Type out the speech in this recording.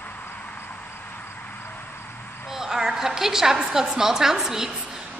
Well, our cupcake shop is called Smalltown Sweets.